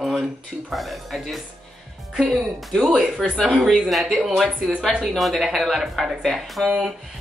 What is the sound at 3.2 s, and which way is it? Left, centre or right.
Speech, centre.